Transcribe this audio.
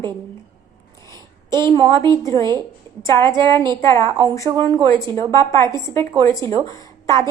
এই মহাবিদ্রোহে যারা যারা নেতারা অংশগ্রহণ করেছিল বা পার্টিসিপেট করেছিল তাদের।